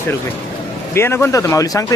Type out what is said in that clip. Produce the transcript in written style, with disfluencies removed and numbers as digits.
रुपये. बियाणं कोणतं होतं माऊली, सांगता?